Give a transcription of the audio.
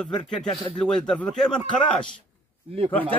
بركان كانت عند الوالد في بركان ما نقراش. اللي رحت.